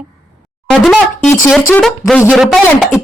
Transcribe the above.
వదిన, ఈ చీర చూడు, 1000 రూపాయలంట.